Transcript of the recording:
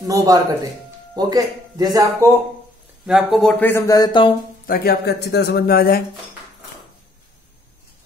9 बार कटे। ओके, जैसे आपको मैं आपको बोर्ड पे ही समझा देता हूं ताकि आपके अच्छी तरह समझ में आ जाए।